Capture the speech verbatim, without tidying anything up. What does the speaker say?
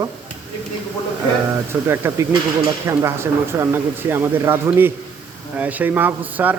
আহ, ছোট একটা পিকনিক উপলক্ষে আমরা হাঁসের মাংস রান্না করছি। আমাদের রাঁধুনি আহ, সেই মাহফুজ স্যার।